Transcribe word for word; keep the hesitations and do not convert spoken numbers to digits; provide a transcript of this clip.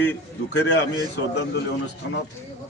দুখেৰে আমি এই শ্ৰদ্ধাঞ্জলি অনুষ্ঠানত।